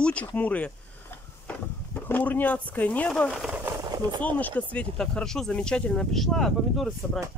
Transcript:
Тучи хмурые. Хмурняцкое небо. Но солнышко светит так хорошо, замечательно. Пришла помидоры собрать.